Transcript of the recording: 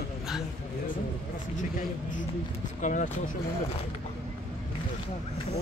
Şu kameralar çalışıyor mu onu da bilmiyorum.